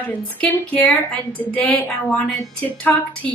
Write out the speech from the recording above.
And skincare, and today I wanted to talk to